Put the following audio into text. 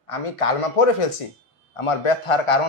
আমি কালমা পড়ে ফেলছি, আমার ব্যথার কারণ।